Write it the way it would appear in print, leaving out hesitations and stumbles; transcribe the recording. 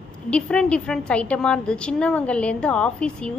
Different difference ஐட்டமாக இருந்தது. சின்னவங்கள்லேருந்து office use.